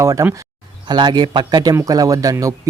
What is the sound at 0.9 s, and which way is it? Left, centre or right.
Speech, right.